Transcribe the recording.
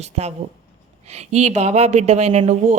చూస్తావు. ఈ బాబా బిడ్డవైన నువ్వు.